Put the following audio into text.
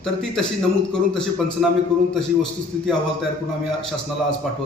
तर ती तशी नमूद करून, तशी पंचनामे करून, तशी वस्तुस्थिती अहवाल तयार करून आम्ही शासनाला आज पाठवत.